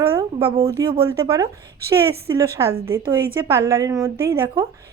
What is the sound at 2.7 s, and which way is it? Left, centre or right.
Speech, right.